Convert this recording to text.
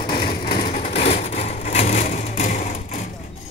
(no speech)